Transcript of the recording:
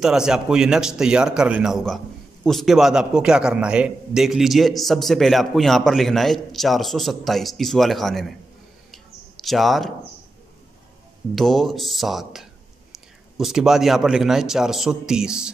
तरह से आपको ये नक्श तैयार कर लेना होगा। उसके बाद आपको क्या करना है देख लीजिए। सबसे पहले आपको यहाँ पर लिखना है 427 इस वाले खाने में 4 2 7। उसके बाद यहाँ पर लिखना है 430।